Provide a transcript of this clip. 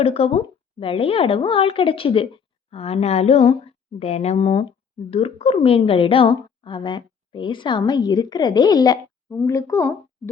கொடுக்கவும் விளையாடவும் ஆள் கிடைச்சிது. ஆனாலும் தினமும் துர்க்குர் மீன்களிடம் அவன் பேசாமல் இருக்கிறதே இல்லை. உங்களுக்கும்.